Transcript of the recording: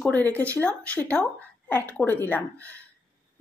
করে রেখেছিলাম সেটাও অ্যাড করে দিলাম।